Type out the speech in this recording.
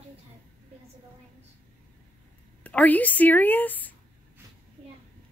Type because of the wings. Are you serious? Yeah.